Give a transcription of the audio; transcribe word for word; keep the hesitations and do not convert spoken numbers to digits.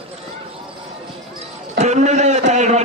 తొమ్మిదవ తారీఖు.